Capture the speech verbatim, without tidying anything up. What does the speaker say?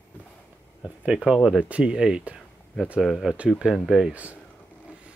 They call it a T eight. That's a, a two-pin base.